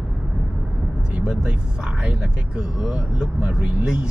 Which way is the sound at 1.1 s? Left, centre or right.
Centre.